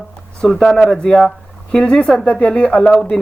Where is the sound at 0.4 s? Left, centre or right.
Centre.